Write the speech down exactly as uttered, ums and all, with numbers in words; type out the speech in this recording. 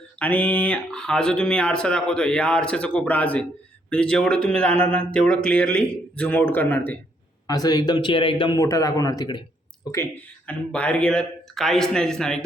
आणि हा जो तुम्ही आरसा दाखवतोय, या आरशाचा खूप राज आहे. म्हणजे जेवढं तुम्ही जाणार ना, तेवढं clearly zoom out करणार ते. असं एकदम चेहरा एकदम मोठा दाखवणार तिकडे. ओके, आणि बाहेर गेलात काहीच नाही दिसणार एकदम.